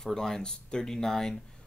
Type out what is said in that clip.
For lines 39